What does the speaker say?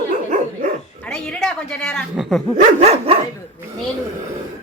அட இருடா கொஞ்ச நேரம். வேலூர்.